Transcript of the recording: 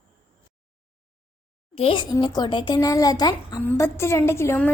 Guys, ഇനി കൊടൈക്കനാലിലെത്താൻ 52 kilometre.